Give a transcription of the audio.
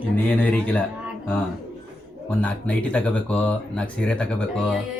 ಇನ್ನೇನು ಇರೀಕಿಲ್ಲ. ಹಾಂ, ಒಂದು ನಾಲ್ಕು ನೈಟಿ ತಗೋಬೇಕು, ನಾಲ್ಕು ಸೀರೆ ತಗೋಬೇಕು.